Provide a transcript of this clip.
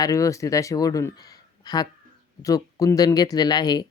व्यवस्थित असे ओढून हा जो कुंदन घेतलेला आहे.